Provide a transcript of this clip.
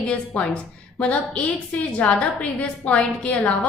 Previous points, मतलब एक से ज्यादा प्रीवियस पॉइंट के अलावा।